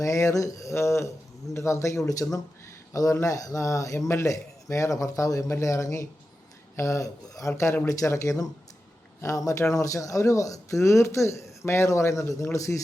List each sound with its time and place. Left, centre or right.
0.0 s speech: left